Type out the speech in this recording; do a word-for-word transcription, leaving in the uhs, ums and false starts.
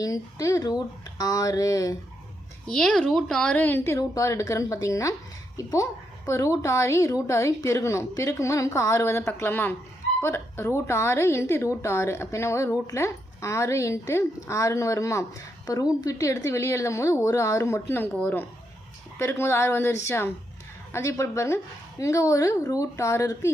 Into root ஆறு. ஏன் root ஆறு இன்ட்டு ரூட் ஆறு எடுக்கிறேன்னு பார்த்தீங்கன்னா, இப்போது இப்போ ரூட் ஆறையும் ரூட் ஆறையும் பெருக்கணும். பெருக்கும்போது நமக்கு ஆறு வந்து பார்க்கலாமா? இப்போ ரூட் ஆறு இன்ட்டு ரூட் ஆறு, அப்போ என்ன வரும்? ரூட்டில் ஆறு இன்ட்டு ஆறுன்னு வருமா? இப்போ ரூட் விட்டு எடுத்து வெளியே எழுதும் போது ஒரு ஆறு மட்டும் நமக்கு வரும். பெருக்கும்போது ஆறு வந்துருச்சா? அதே போல் பாருங்கள், இங்கே ஒரு ரூட் ஆறு இருக்குது.